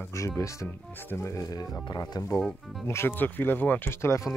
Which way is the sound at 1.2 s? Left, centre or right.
Left.